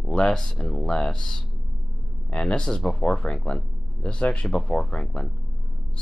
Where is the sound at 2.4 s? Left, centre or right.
Left.